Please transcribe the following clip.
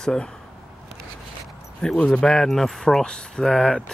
So it was a bad enough frost that